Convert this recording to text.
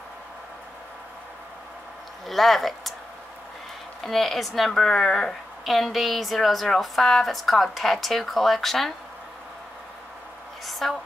Love it. And it is number ND005. It's called Tattoo Collection. It's so